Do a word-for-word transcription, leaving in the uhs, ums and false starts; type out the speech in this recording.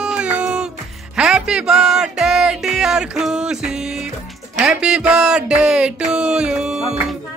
You. Happy birthday dear Khushi, happy birthday to you.